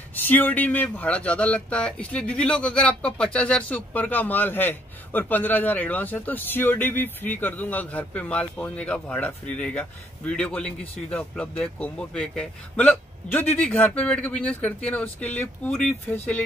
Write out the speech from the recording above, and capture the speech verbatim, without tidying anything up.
सी O D में भाड़ा ज्यादा लगता है, इसलिए दीदी लोग अगर आपका पचास हजार से ऊपर का माल है और पंद्रह हजार एडवांस है तो सी ओ डी भी फ्री कर दूंगा, घर पे माल पहुंचने का भाड़ा फ्री रहेगा। वीडियो कॉलिंग की सुविधा उपलब्ध है, कॉम्बो पैक है। मतलब जो दीदी घर पे बैठ के बिजनेस करती है ना, उसके लिए पूरी फैसिलिटी।